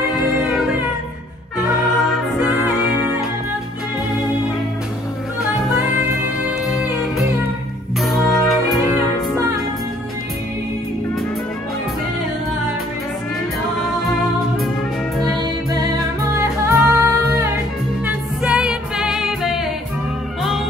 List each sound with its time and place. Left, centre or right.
0.1 s music: centre
6.7 s music: centre
16.3 s music: centre